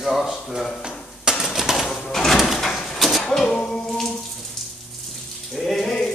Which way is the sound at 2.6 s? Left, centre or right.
Centre.